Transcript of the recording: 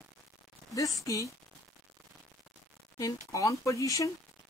this key in on position.